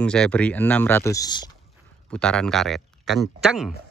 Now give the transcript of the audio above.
Saya beri 600 putaran karet. Kenceng.